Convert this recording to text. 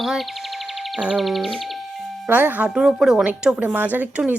হয় প্রায় হাঁটুর ওপরে, অনেকটা উপরে, মাজার একটু।